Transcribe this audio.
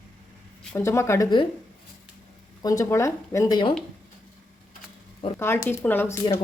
கொஞ்சமாக கடுகு, கொஞ்சம் போல் வெந்தயம், ஒரு 1/4 டீஸ்பூன் அளவு சீரகம்.